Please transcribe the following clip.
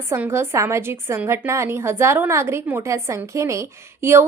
संघ, सामाजिक संघटना आणि हजारो नागरिक मोठ्या संख्येने येऊन.